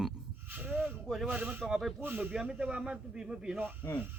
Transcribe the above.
เออกูกลัวจะว่ามันต้องเอาไปพูดมือเบียร์ไม่แต่ว่ามันปีมือปีเนาะ อืม